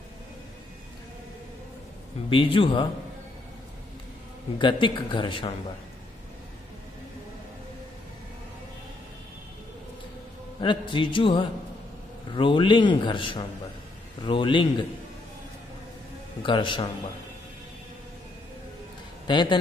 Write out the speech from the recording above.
બીજું ગતિક ઘર્ષણ બળ અને ત્રીજું રોલિંગ ઘર્ષણ બળ, રોલિંગ ઘર્ષણ બળ. તે.